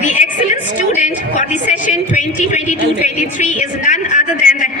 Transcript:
The excellent student for the session 2022-23 is none other than the